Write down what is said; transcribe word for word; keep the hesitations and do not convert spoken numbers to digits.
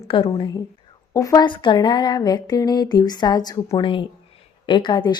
करू नये. उपवास करणाऱ्या व्यक्तीने दिवसा झोपू नये. एकादशी.